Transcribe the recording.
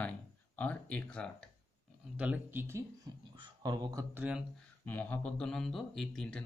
আর একরাট। তাহলে কি কি? সর্বক্ষত্রিয়ান, মহাপদ্মনন্দ, এই তিনটে।